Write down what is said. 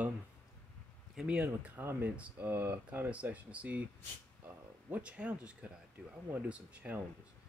Hit me in the comment section to see what challenges could I do. I want to do some challenges.